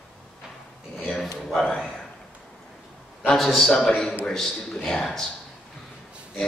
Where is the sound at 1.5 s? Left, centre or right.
Centre.